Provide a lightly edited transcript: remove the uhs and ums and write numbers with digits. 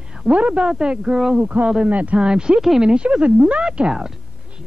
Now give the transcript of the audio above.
What about that girl who called in that time? She came in here. She was a knockout.